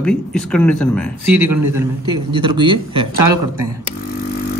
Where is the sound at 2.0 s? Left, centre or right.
Centre.